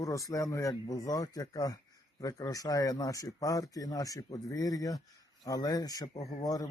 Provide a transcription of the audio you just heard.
Рослину, як бузок, яка прикрашає наші парки, наші подвір'я, але ще поговоримо.